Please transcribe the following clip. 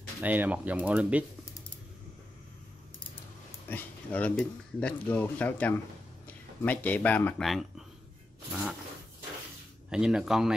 Đây là một dòng Olympic, Olympic Let's Go 600, máy chạy 3 mặt đạn. Đó. Hình như là con này.